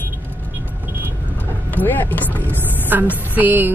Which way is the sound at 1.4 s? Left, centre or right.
Left.